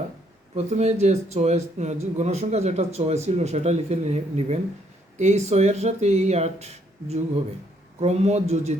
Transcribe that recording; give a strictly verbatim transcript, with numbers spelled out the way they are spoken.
প্রথমে যে ছয় গণসংখ্যা যেটা ছয় ছিল সেটা লিখে নেবেন। এই ছয়ের সাথে এই আট যোগ হবে, ক্রমযোজিত।